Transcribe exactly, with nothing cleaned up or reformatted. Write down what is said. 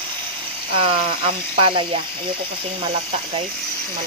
uh, ampalaya. Ayoko kasing malata, guys.